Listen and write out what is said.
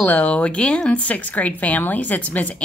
Hello again, sixth grade families. It's Ms.